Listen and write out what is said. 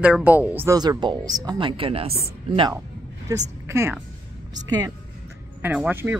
They're bowls. Those are bowls. Oh my goodness. No, just can't. Just can't. I know, watch me.